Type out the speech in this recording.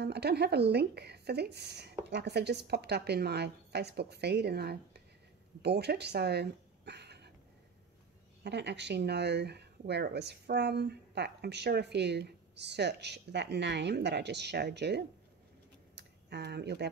I don't have a link for this. Like I said, it just popped up in my Facebook feed and I bought it, so I don't actually know where it was from, but I'm sure if you search that name that I just showed you, you'll be